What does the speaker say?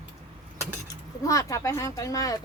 คิดฮอดค่ะ ไปหากันมา